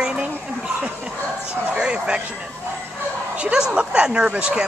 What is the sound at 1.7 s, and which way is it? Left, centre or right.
Speech, centre.